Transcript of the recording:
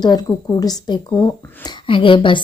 ವರೆಗೂ ಕೂಡಿಸ್ಬೇಕು. ಹಾಗೆ ಬಸ್.